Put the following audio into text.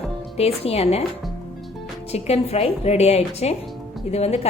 டேஸ்டியான chicken fry ready ஆயிடுச்சு. இது வந்து